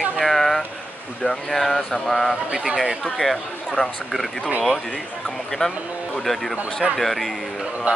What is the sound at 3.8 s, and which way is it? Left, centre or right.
Speech, left.